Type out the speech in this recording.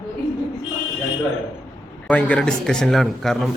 ഭയങ്കര ഡിസ്കഷനിലാണ്. കാരണം.